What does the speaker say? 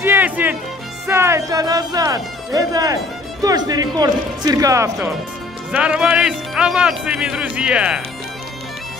10 сальто назад! Это точный рекорд цирка Авто. Взорвались овациями, друзья!